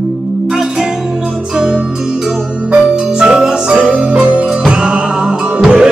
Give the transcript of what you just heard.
I cannot tell it all. So I say, Yahweh.